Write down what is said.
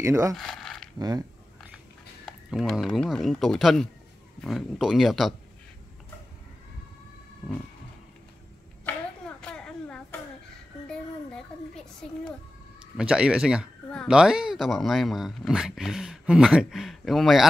Nữa. Đấy. Đúng là cũng tủi thân. Đấy, cũng tội nghiệp thật. Lúc nọ con ăn vào xong rồi đêm hôm đấy con vệ sinh luôn. Mày chạy đi vệ sinh à? Vâng. Đấy, tao bảo ngay mà. Mày ăn.